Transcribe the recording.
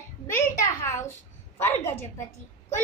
Built a house for Gajapati.